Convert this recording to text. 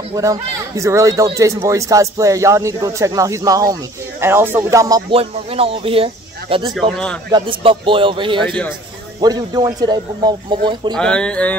With him. He's a really dope Jason Voorhees cosplayer. Y'all need to go check him out. He's my homie. And also, we got my boy Marino over here. Got this buff boy over here. What are you doing today, my boy? What are you doing? I